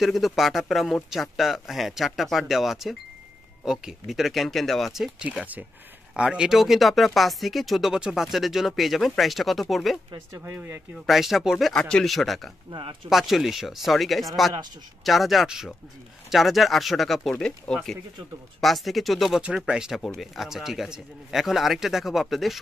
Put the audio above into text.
ভিতরে কিন্তু পার্ট আপনারা মোট চারটা, হ্যাঁ চারটা পার্ট দেওয়া আছে। ওকে, ভিতরে can can দেওয়া আছে, ঠিক আছে। আর এটাও কিন্তু আপনারা 5 থেকে 14 বছর বাচ্চাদের জন্য পেয়ে যাবেন। প্রাইসটা কত পড়বে? প্রাইসটা ভাই ওই একই রকম। প্রাইসটা পড়বে 4800 টাকা। না, 4500, সরি গাইস, 4800, 4800 টাকা পড়বে। ওকে, 5 থেকে 14 বছরের প্রাইসটা পড়বে। আচ্ছা ঠিক আছে, এখন আরেকটা দেখাবো আপনাদের।